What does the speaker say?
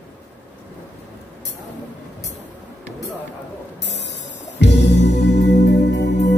(no speech)